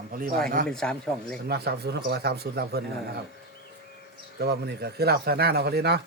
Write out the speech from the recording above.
พอลี่ ก็เห็น ว่าเนาะ เป็นสามช่องเลย เพิ่นมา30เขาก็ว่า30ตามเพิ่นนะครับ แต่ว่ามันนี่ก็คือลาบซาหน้าเนาะพอลี่เนาะ